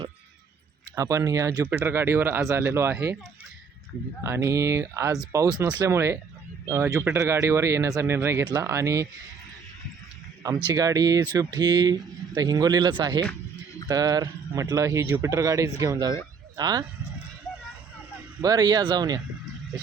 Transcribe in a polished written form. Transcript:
आपण ह्या ज्युपिटर गाडीवर आज आलेलो आहे आणि आज पाऊस नसल्यामुळे ज्युपिटर गाडीवर येण्याचा निर्णय घेतला आणि आमची गाडी स्विफ्ट ही तर हिंगोलीलाच आहे, तर म्हटलं ही ज्युपिटर गाडीच घेऊन जावे. हां, बरं, या, जाऊन या.